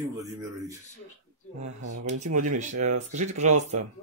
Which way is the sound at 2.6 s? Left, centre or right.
Right.